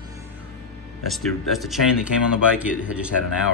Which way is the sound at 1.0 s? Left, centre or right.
Centre.